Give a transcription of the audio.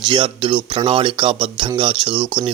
విద్యార్థులు ప్రణాళికాబద్ధంగా చదువుకొని.